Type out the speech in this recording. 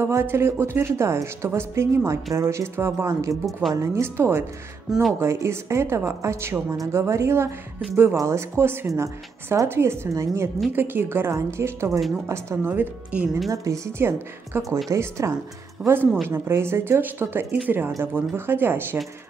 Толкователи утверждают, что воспринимать пророчество Ванги буквально не стоит. Многое из этого, о чем она говорила, сбывалось косвенно. Соответственно, нет никаких гарантий, что войну остановит именно президент какой-то из стран. Возможно, произойдет что-то из ряда вон выходящее.